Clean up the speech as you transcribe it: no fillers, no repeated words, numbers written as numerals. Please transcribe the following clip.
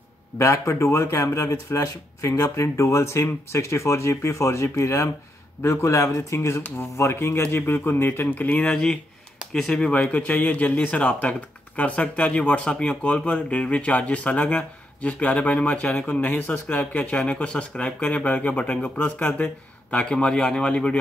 Back पर dual camera with flash, fingerprint, dual SIM, 64 GB, 4 GB RAM, बिल्कुल everything is working है जी, बिल्कुल neat and clean है जी। किसी भी भाई को चाहिए जल्दी से राब्ता कर सकता है जी व्हाट्सएप या कॉल पर। डिलीवरी चार्जेस अलग हैं। जिस प्यारे भाई ने हमारे चैनल को नहीं सब्सक्राइब किया, चैनल को सब्सक्राइब करें, बेल के बटन को प्रेस कर दें ताकि हमारी आने वाली वीडियो।